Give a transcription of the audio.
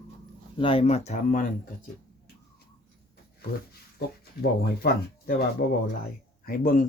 ไล่มาถามมานั่นก็สิ เปิดอกเว้าให้ฟัง แต่ว่าบ่เว้าหลาย ให้เบิ่ง